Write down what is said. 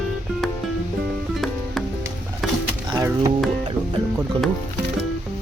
আৰু ক'ত গ'লোঁ?